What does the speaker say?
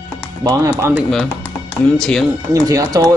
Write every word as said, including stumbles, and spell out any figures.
បងអាបងតិចមើលខ្ញុំច្រៀងខ្ញុំច្រៀងអត់ចូល។